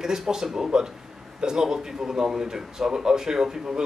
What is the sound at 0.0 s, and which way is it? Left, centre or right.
A man's voice, centre.